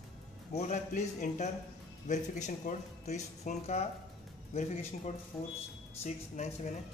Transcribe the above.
बोल रहा है please enter verification code. तो इस फ़ोन का वेरिफिकेशन कोड 4697 है।